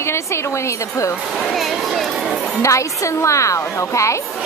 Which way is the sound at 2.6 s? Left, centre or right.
Left.